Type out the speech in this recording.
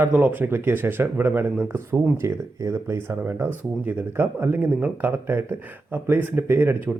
എന്നുള്ള option click ചെയ്ത ശേഷം ഇവിടെ വേണമെങ്കിൽ നിങ്ങൾക്ക് സൂം ചെയ്ത് ഏത് പ്ലേസാണ് വേണ്ടത് സൂം ചെയ്തെടുക്കാം. അല്ലെങ്കിൽ നിങ്ങൾ കറക്റ്റായിട്ട് ആ പ്ലേസിന്റെ പേരടിച്ചു കൊടുത്ത്.